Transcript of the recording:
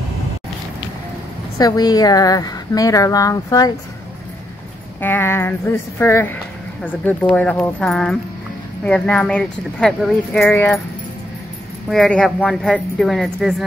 So we made our long flight, and Lucifer was a good boy the whole time. We have now made it to the pet relief area. We already have one pet doing its business.